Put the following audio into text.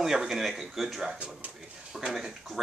Only are we going to make a good Dracula movie, we're going to make a great